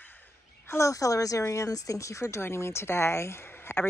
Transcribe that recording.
Hello, fellow Rosarians. Thank you for joining me today.